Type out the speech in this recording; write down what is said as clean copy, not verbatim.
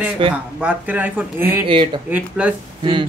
हाँ, बात करें आईफोन 8, 8 प्लस।